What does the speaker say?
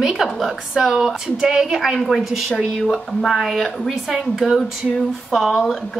Makeup look. So today I'm going to show you my recent go-to fall